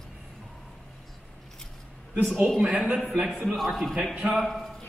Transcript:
This open-ended, flexible architecture